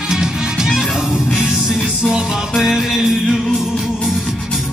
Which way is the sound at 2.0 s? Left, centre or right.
Centre.